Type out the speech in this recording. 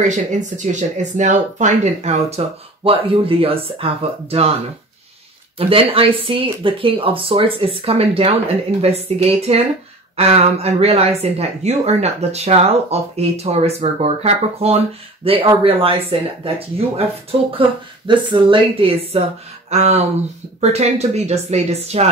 Institution is now finding out what you Leos have done. And then I see the King of Swords is coming down and investigating and realizing that you are not the child of a Taurus, Virgo, or Capricorn. They are realizing that you have took this lady's, pretend to be this lady's child.